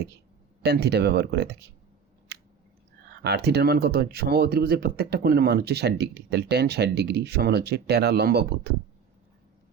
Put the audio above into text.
থাকি, tan theta ব্যবহার করে থাকি। আর থিটার মান কত? সমবাহু ত্রিভুজের প্রত্যেকটা কোণের মান হচ্ছে 60 ডিগ্রি। তাহলে ট্যান 60 ডিগ্রি সমান হচ্ছে টেরা লম্বাপুত।